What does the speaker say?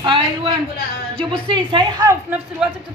أيوه دي بصي سايحه وفي نفس الوقت.